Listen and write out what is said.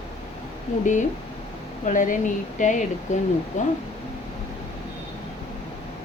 മുടിയും വളരെ നീറ്റായി എടുക്കാൻ നോക്കുക.